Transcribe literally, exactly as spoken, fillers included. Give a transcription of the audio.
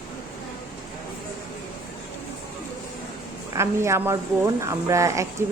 আমি, আমার বোন, আমরা এক।